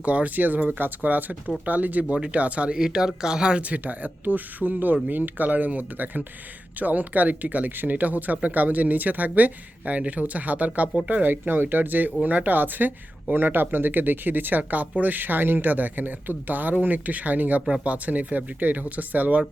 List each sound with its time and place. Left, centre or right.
0.0 s speech: right
2.7 s speech: centre
3.6 s speech: right